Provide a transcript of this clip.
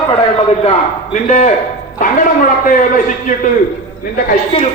പെടേണ്ടതില്ല. നിന്റെ സങ്കടങ്ങളൊക്കെ നശിച്ചിട്ട് നിന്റെ കൈക്കൊരു.